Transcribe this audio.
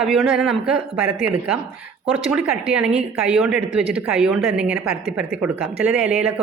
തവി കൊണ്ട് തന്നെ നമുക്ക് പരത്തിയെടുക്കാം. കുറച്ചും കൂടി കട്ടിയാണെങ്കിൽ കൈ കൊണ്ട് എടുത്ത് വെച്ചിട്ട് കൈ കൊണ്ട് തന്നെ ഇങ്ങനെ പരത്തി പരത്തി കൊടുക്കാം. ചിലർ ഇലയിലൊക്കെ.